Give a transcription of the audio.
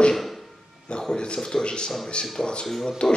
Находится в той же самой ситуации, у него тоже.